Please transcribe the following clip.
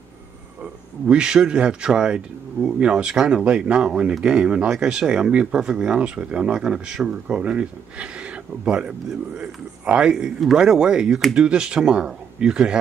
We should have tried, you know, it's kind of late now in the game, and like I say, I'm being perfectly honest with you. I'm not going to sugarcoat anything. But right away, you could do this tomorrow. You could